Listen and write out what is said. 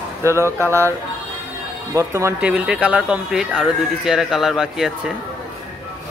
চলো কালার, বর্তমান টেবিলটির colour complete, আরও দুটি চেয়ারের কালার বাকি আছে।